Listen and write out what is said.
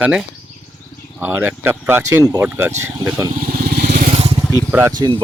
এখানে আর একটা প্রাচীন বটগাছ, দেখুন কি প্রাচীন।